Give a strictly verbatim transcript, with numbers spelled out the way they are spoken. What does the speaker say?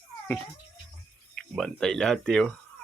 Bantay lahat eh, oh.